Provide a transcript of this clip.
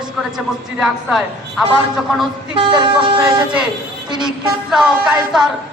করেছে মসজিদে আকসায়। আবার যখন অস্তিত্বের প্রশ্ন এসেছে, তিনি কিসরা ও কায়সার।